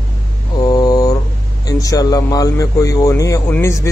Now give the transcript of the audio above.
और इंशाल्लाह माल में कोई वो नहीं है, 19-20।